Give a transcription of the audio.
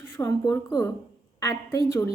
সম্পর্ক আত্মায় জড়িয়ে।